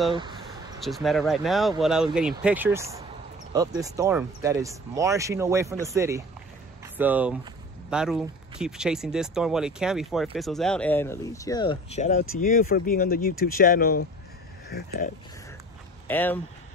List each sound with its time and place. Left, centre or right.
0.1 s a sound: centre
0.8 s speech: centre; by 15.0 s left
16.1 s speech: centre